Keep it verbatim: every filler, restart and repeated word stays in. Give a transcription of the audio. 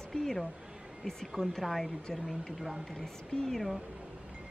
Inspiro e si contrae leggermente durante l'espiro.